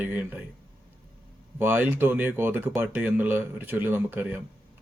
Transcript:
പറയുകയുണ്ടായി. വായിൽ തോന്നിയ കോതക്ക് പാട്ട് എന്നുള്ള ഒരു ചൊല്ല് നമുക്കറിയാം.